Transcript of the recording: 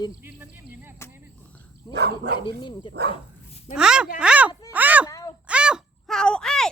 ดินมันนิ่มอยู่แม่ ตรงนี้ไม่สุด นี่ดิน เนี่ยดินนิ่มจะตาย เอา เอา เอา เอา เห่าไอ้